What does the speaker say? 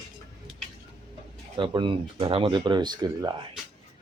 तर आपण घरामध्ये प्रवेश केलेला आहे.